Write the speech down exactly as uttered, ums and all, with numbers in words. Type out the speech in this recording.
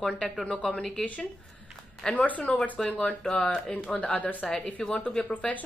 Contact or no communication, and wants to know what's going on uh, in on the other side. If you want to be a professional